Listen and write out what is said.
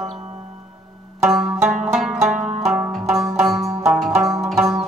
(no speech)